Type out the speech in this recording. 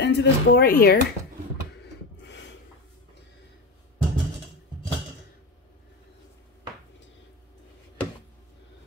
Into this bowl right here.